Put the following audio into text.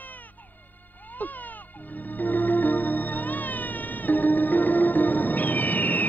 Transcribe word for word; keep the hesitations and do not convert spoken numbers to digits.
(no speech)